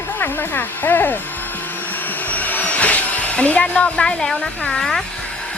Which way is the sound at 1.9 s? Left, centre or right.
Left.